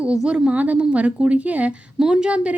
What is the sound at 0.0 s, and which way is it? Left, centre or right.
A woman's voice, centre.